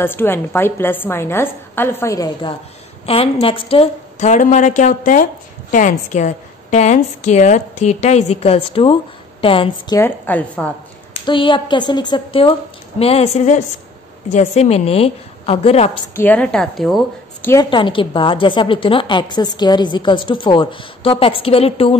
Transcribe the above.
To n pi plus minus alpha ही रहेगा। And next third हमारा क्या होता है, tan square theta is equals to tan square alpha. तो ये आप कैसे लिख सकते हो, मैं ऐसे जैसे मैंने अगर आप स्क्वायर हटाते हो, स्क्वायर हटाने के बाद जैसे आप लिखते हो ना x square is equals to 4, तो आप एक्स की वैल्यू 2।